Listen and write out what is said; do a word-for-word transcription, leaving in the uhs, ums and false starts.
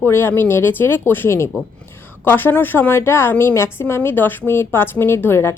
করে আমি নেড়ে চেড়ে কষিয়ে নিব। কষানোর সময়টা আমি ম্যাক্সিমামই দশ মিনিট পাঁচ মিনিট ধরে রাখি।